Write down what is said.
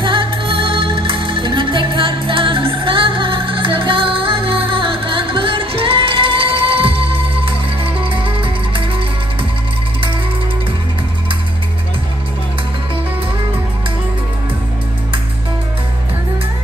Dengan tekad dan usaha, segalanya akan berjaya.